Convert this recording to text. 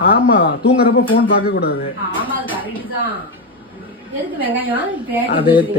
ஆமா, தூங்குறப்ப போன் பார்க்க கூடாது. ஆமா, அது கரெக்ட் தான். எதுக்கு வெங்காயம்? அது.